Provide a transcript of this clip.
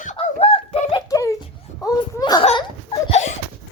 Allah teneke 3. Osman.